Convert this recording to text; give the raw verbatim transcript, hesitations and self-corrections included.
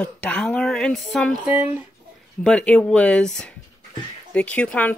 A dollar and something, but it was the coupon.